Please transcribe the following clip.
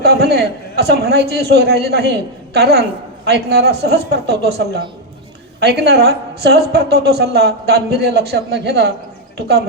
तुका म्हणे असं म्हणायची सोय राहिली नाही, कारण ऐकणारा सहज परतवतो सल्ला, ऐकणारा सहज परतवतो सल्ला, गांभीर्य लक्षात न घेता तुका.